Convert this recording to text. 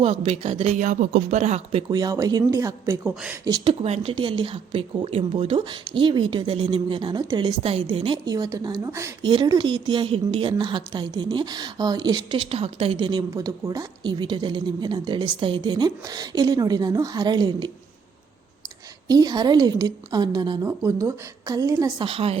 ಆಗಬೇಕಾದ್ರೆ ಯಾವ ಗೊಬ್ಬರ ಹಾಕಬೇಕು, ಯಾವ ಹಿಂಡಿ ಹಾಕಬೇಕು, ಎಷ್ಟು ಕ್ವಾಂಟಿಟಿಯಲ್ಲಿ ಹಾಕಬೇಕು ಎಂಬುದು ಈ ವಿಡಿಯೋದಲ್ಲಿ ನಿಮಗೆ ನಾನು ತಿಳಿಸ್ತಾ ಇದ್ದೇನೆ. ಇವತ್ತು ನಾನು ಎರಡು ರೀತಿಯ ಹಿಂಡಿಯನ್ನು ಹಾಕ್ತಾ ಇದ್ದೇನೆ. ಎಷ್ಟೆಷ್ಟು ಹಾಕ್ತಾ ಇದ್ದೇನೆ ಎಂಬುದು ಕೂಡ ಈ ವಿಡಿಯೋದಲ್ಲಿ ನಿಮಗೆ ನಾನು ತಿಳಿಸ್ತಾ ಇದ್ದೇನೆ. ಇಲ್ಲಿ ನೋಡಿ, ನಾನು ಹರಳಿಂಡಿ, ಈ ಹರಳಿಂಡಿ ಅನ್ನು ನಾನು ಒಂದು ಕಲ್ಲಿನ ಸಹಾಯ.